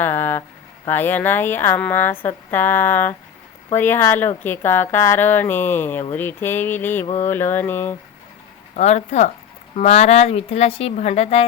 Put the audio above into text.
काय नाही आम्हा सत्ता. परिहा लौकिका कारणे उरी ठेविली बोलणे. अर्थ, महाराज विठ्ठलाशी भांडत आहेत.